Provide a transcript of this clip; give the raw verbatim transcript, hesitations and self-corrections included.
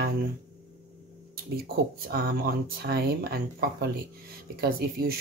Be cooked um, on time and properly, because if you